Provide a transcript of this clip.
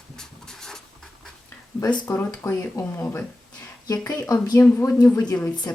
Без короткої умови. Який об'єм водню виділиться?